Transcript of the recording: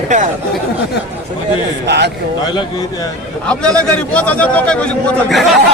आपल्याला घरी पोहोचायचं, लोकांपाशी पोहोचायचं.